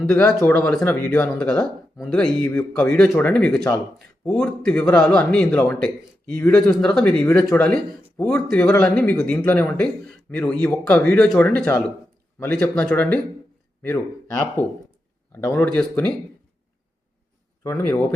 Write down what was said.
ముందుగా చూడవలసిన వీడియో అని ఉంది కదా, ముందుగా ఈ ఒక్క వీడియో చూడండి, మీకు చాలు. పూర్తి వివరాలు అన్నీ ఇందులో ఉంటాయి. ఈ వీడియో చూసిన తర్వాత మీరు ఈ వీడియో చూడాలి, పూర్తి వివరాలన్నీ మీకు దీంట్లోనే ఉంటాయి. మీరు ఈ ఒక్క వీడియో చూడండి చాలు. మళ్ళీ చెప్తున్నాను చూడండి, మీరు యాప్ డౌన్లోడ్ చేసుకుని చూడండి, మీరు ఓపెన్.